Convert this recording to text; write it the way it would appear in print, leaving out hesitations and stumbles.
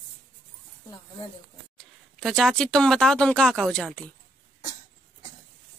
तो चाची तुम बताओ, तुम का कहो चाहती?